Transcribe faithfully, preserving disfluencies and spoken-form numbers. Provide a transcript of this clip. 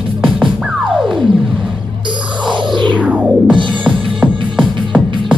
(no speech)